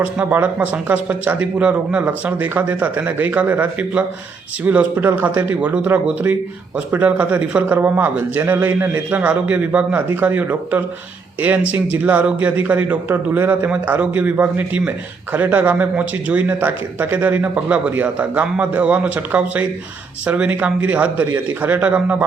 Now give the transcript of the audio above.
વર્ષના બાળકમાં શંકાસ્પદ ચાંદીપુરા રોગના લક્ષણ દેખા દેતા તેને ગઈકાલે રાજપીપળા સિવિલ હોસ્પિટલ ખાતેથી વડોદરા ગોત્રી હોસ્પિટલ ખાતે રિફર કરવામાં આવેલ, જેને લઈને નેત્રંગ આરોગ્ય વિભાગના અધિકારીઓ ડોક્ટર એએન સિંહ, જિલ્લા આરોગ્ય અધિકારી ડોક્ટર દુલેરા તેમજ આરોગ્ય વિભાગની ટીમે ખરેટા ગામે પહોંચી જોઈને તકેદારીના પગલાં ભર્યા હતા. ગામમાં દવાનો છંટકાવ સહિત સર્વેની કામગીરી હાથ ધરી હતી. ખરેટા ગામના.